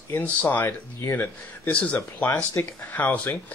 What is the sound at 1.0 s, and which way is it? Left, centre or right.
Speech, left.